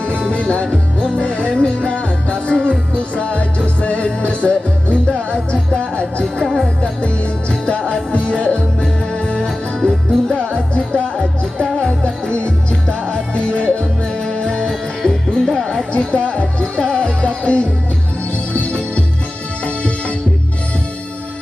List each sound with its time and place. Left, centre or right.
0.3 s music: left
6.4 s music: centre
6.8 s music: left
14.7 s music: centre
15.9 s music: left